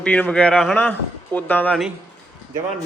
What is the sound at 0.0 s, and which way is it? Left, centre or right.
A man's voice, centre.